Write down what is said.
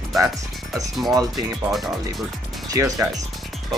That's a small thing about our label. Cheers, guys.